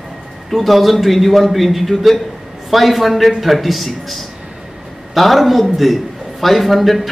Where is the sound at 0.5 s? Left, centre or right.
Centre.